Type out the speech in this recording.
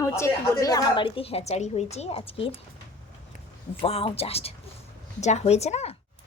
হচ্ছে একটু বলবে, আমার বাড়িতে হ্যাচারি হয়েছে আজকে। ওয়াও, জাস্ট যা হয়েছে না।